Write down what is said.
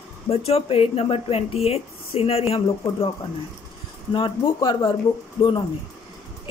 बच्चों, page number 28 scenery हम लोग को ड्रॉ करना है, नोटबुक और वर्कबुक दोनों में।